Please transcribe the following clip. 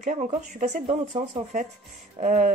Clair encore, je suis passée dans l'autre sens en fait.